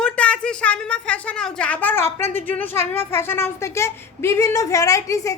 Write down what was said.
মুহূর্তে আছি শামিমা ফ্যাশন হাউসে। আবারও আপনাদের জন্য শামিমা ফ্যাশন হাউস থেকে বিভিন্ন ভ্যারাইটিস।